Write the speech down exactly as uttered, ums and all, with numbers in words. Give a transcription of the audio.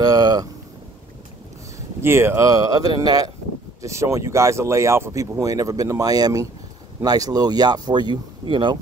Uh, yeah, uh, other than that, just showing you guys a layout for people who ain't never been to Miami. Nice little yacht for you, you know.